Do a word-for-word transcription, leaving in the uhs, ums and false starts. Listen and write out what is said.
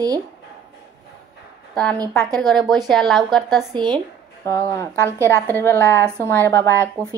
তো আমি পাকের ঘরে বসে লাউ কাটতাছি। তো কালকে রাতের বেলা সুমায়ের বাবা কফি।